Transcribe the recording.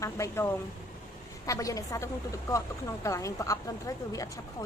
បាន3ដងតែបើយើងរក្សាទុកក្នុងទូទឹកកកទុកក្នុងកន្លែងប្រអប់ត្រឹមត្រូវគឺវាអត់ឆាប់ខូច។